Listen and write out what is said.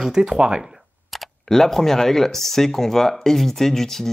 Ajouter trois règles. La première règle, c'est qu'on va éviter d'utiliser